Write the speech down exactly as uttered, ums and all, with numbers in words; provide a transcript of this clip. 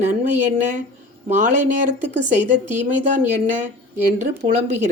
நன்மை என்ன? மாலை நேரத்துக்கு செய்த தீமைதான் என்ன? என்று புலம்புகிறது.